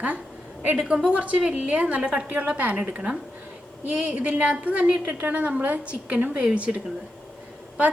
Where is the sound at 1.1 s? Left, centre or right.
Right.